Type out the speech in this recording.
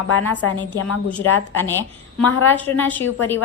બાબાના સાનિધ્યમાં ગુજરાત અને મહારાષ્ટ્રના શિવ પરિવાર.